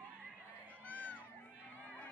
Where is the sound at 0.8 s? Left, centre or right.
Left.